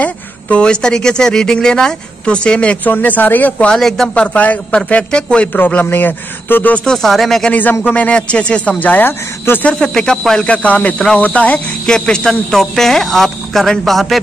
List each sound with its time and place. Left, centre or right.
0.0 s speech: centre
3.7 s speech: centre
4.2 s speech: left
5.5 s speech: left
6.8 s speech: centre
7.8 s speech: left
9.7 s speech: centre
10.5 s speech: centre